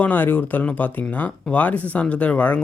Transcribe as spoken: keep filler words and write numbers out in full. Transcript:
அறிவுறுத்தல்னு பார்த்தீங்கன்னா, வாரிசு சான்றிதழ் வழங்கும்.